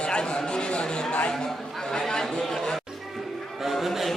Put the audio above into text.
สถานที่ที่เราเดินมาครับ ท่านใด